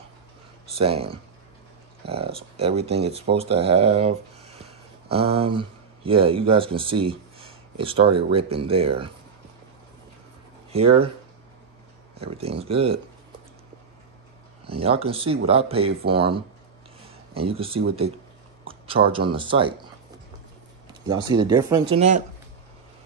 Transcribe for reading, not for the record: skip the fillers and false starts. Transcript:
Same. Has everything it's supposed to have. Yeah, you guys can see it started ripping there. Here, everything's good. And y'all can see what I paid for them, and you can see what they charge on the site. Y'all see the difference in that?